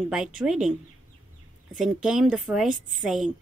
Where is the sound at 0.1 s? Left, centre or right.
Centre.